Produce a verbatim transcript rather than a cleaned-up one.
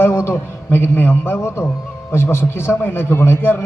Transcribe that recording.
હતો. મેં કીધું મેં અંબાવ્યો હતો, પછી પાછો ખિસ્સામાં નાખ્યો, પણ અત્યારે.